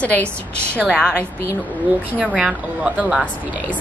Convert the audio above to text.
Today is to chill out. I've been walking around a lot the last few days.